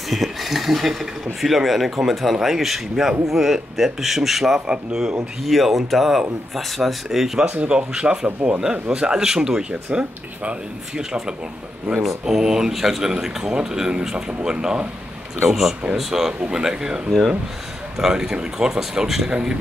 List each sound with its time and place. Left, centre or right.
0.1 s a sound: centre
1.4 s speech: centre
5.4 s speech: centre
7.4 s speech: right
11.0 s speech: centre
15.4 s speech: centre